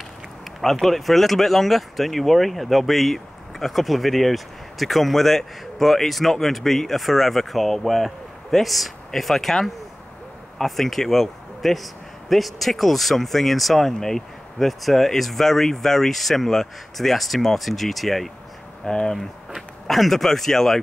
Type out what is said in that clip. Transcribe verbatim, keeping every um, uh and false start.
I've got it for a little bit longer, don't you worry. There'll be a couple of videos to come with it, but it's not going to be a forever car where this, if I can, I think it will. This, this tickles something inside me that uh, is very, very similar to the Aston Martin G T eight. Um, and they're both yellow.